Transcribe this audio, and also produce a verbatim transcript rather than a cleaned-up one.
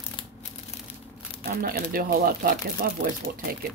I'm not gonna do a whole lot of talking because my voice won't take it.